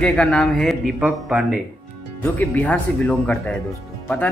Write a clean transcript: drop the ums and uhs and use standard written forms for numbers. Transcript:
का नाम है दीपक पांडे, जो कि बिहार से बिलोंग करता है दोस्तों। पता।